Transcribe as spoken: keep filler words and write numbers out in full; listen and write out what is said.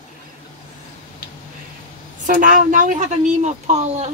So now, now we have a meme of Paula.